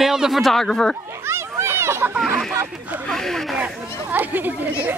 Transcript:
Nailed the photographer.